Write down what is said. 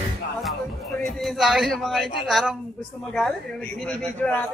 Tumitingin sa akin yung mga inchik, parang gusto magalit. Yung binibidyo natin.